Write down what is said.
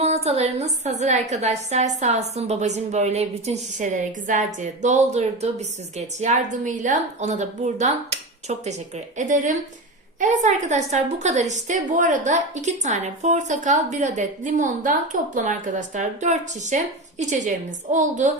Limonatalarımız hazır arkadaşlar. Sağ olsun babacığım böyle bütün şişelere güzelce doldurdu bir süzgeç yardımıyla. Ona da buradan çok teşekkür ederim. Evet arkadaşlar, bu kadar işte. Bu arada 2 tane portakal, 1 adet limondan toplam arkadaşlar 4 şişe içeceğimiz oldu.